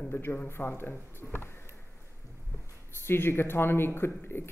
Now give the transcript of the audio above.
the German front. And strategic autonomy